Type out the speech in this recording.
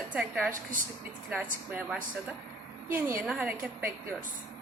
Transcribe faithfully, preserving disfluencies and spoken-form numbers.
Tekrar kışlık bitkiler çıkmaya başladı. Yeni yeni hareket bekliyoruz.